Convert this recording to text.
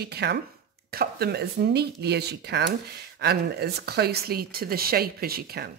You can cut them as neatly as you can and as closely to the shape as you can.